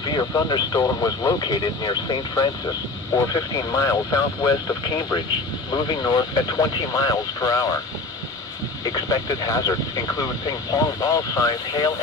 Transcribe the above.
Severe thunderstorm was located near St. Francis, or 15 miles southwest of Cambridge, moving north at 20 miles per hour. Expected hazards include ping-pong ball-size hail.